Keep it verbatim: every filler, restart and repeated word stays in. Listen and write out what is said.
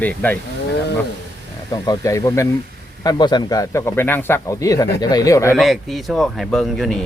เลขได้นะครับเนาะอ่าต้องเข้าใจว่าแม่นท่านบ่ซั่นก็เจ้าก็ไปนั่งซักเอาที่ซั่นน่ะจะได้เร็วหลายเนาะ ตัวเลขที่โชคให้เบิ่งอยู่นี่